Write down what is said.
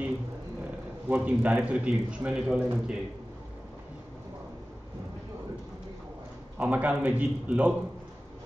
Working directory clean, που σημαίνει ότι όλα είναι ok. Άμα κάνουμε git log,